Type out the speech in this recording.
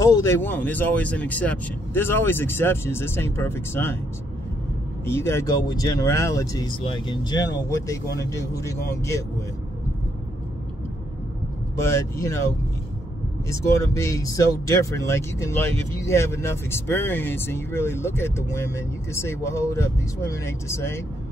They won't. There's always an exception. There's always exceptions. This ain't perfect science. And you got to go with generalities, like in general, what they going to do, who they going to get with. But, you know, it's going to be so different. Like, you can, like, if you have enough experience and you really look at the women, you can say, well, hold up, these women ain't the same.